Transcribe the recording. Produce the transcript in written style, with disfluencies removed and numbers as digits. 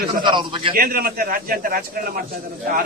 Sir ಅವ್ರ ಬಗ್ಗೆ. ಕೇಂದ್ರ ಮತ್ತೆ ರಾಜ್ಯ ಅಂತ ರಾಜಕಾರಣ ಮಾಡ್ತಾ ಇದ್ದಾರೆ ಅಂತ.